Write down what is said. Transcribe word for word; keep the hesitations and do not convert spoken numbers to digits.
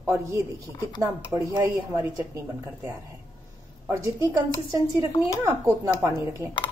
और ये देखिए कितना बढ़िया ये हमारी चटनी बनकर तैयार है। और जितनी कंसिस्टेंसी रखनी है ना आपको उतना पानी रख लें।